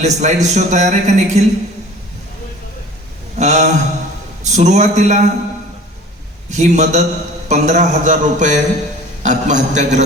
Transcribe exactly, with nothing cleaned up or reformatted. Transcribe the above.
Slide show तयार आहे का निखिल? अ, सुरुवातीला ही मदत पंधरा हजार रुपये आत्महत्याग्रस्त.